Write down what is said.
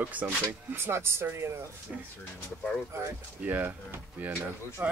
Something. It's not sturdy enough. It's not sturdy enough. The bar would break. Yeah. Yeah, no.